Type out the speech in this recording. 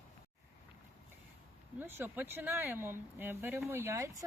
Ну що, починаємо. Беремо яйця.